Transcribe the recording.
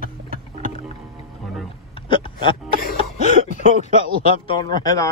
Unreal. No got left on right.